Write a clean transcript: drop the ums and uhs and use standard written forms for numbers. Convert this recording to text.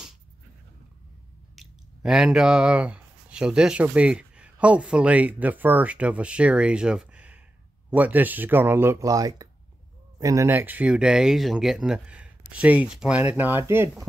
And so this will be hopefully the first of a series of what this is going to look like in the next few days and getting the seeds planted. Now, I did